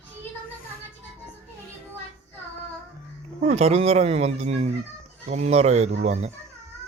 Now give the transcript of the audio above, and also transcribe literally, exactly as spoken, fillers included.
주인 없는 강아지 같아서 데리고 왔어. 헐, 다른 사람이 만든 섬나라에 놀러 왔네.